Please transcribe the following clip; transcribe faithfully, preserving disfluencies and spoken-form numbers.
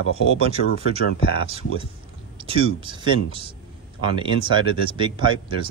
Have a whole bunch of refrigerant paths with tubes, fins on the inside of this big pipe. There's